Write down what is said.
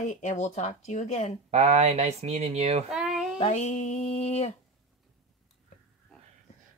And we'll talk to you again. Bye. Nice meeting you. Bye. Bye.